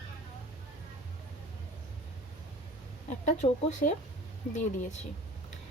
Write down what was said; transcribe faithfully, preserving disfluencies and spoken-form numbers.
একটা চৌকো শেপ দিয়ে দিয়েছি।